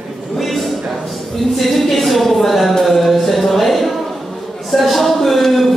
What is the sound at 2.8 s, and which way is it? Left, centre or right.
Music, centre.